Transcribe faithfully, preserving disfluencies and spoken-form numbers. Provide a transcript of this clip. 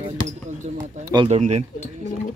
Old dorm din.